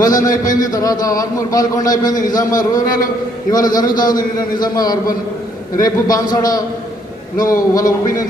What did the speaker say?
బోధన అయిపోయింది, తర్వాత ఆర్మూర్ బాల్కొండ అయిపోయింది, నిజామాబాద్ రూరల్ ఇవాళ జరుగుతూ ఉంది, నిన్న నిజామాబాద్ అర్బన్, రేపు బాన్సువాడలో వాళ్ళ ఒపీనియన్.